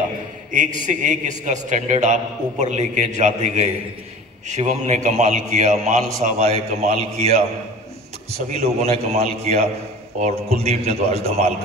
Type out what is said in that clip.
एक से एक इसका स्टैंडर्ड आप ऊपर लेके जाते गए। शिवम ने कमाल किया, मान साहब आए कमाल किया, सभी लोगों ने कमाल किया और कुलदीप ने तो आज धमाल।